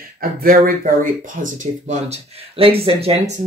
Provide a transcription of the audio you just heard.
A very, very positive month. Ladies and gentlemen.